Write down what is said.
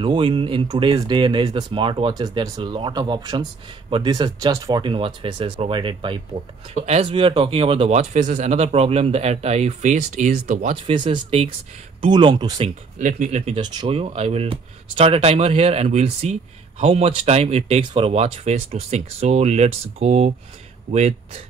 Low in today's day and age, the smartwatches, there's a lot of options, but this is just 14 watch faces provided by boAt. So as we are talking about the watch faces, another problem that I faced is the watch faces takes too long to sync. Let me just show you. I will start a timer here and we'll see how much time it takes for a watch face to sync. So let's go with